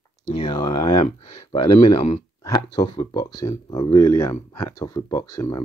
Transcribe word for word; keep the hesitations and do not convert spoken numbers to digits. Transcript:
Yeah, I am. But at the minute, I'm hacked off with boxing. I really am hacked off with boxing, man.